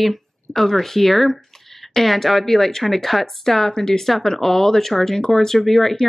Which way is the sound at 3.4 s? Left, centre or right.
Centre.